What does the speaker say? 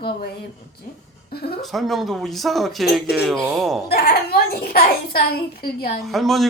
왜 이러지? 설명도 뭐 이상하게 얘기해요. 근데 할머니가 이상해, 그게 아니야. 할머니.